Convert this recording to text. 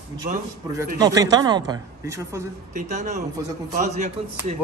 Vamos. Projeto Não, tentar não, pai. A gente vai fazer. Tentar não. Vamos fazer acontecer. Fazer acontecer.